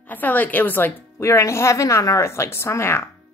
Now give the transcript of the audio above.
I felt like it was like we were in heaven on earth, like somehow.